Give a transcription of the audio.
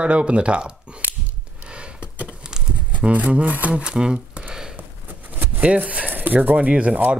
Try to open the top. If you're going to use an